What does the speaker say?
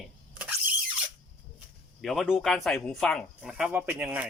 เดี๋ยวมาดูการใส่หูฟังนะครับว่าเป็นยังไง